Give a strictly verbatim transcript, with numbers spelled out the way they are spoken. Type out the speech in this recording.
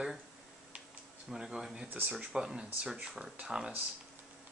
So I'm going to go ahead and hit the search button and search for Thomas.